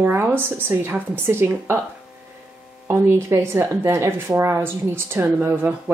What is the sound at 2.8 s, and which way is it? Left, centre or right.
Speech, right.